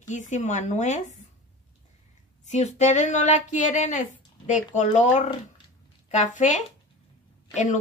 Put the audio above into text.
Riquísimo a nuez. Si ustedes no la quieren es de color café, en